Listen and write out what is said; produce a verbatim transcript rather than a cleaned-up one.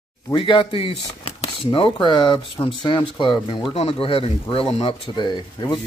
We got these snow crabs from Sam's Club, and we're gonna go ahead and grill them up today. It was.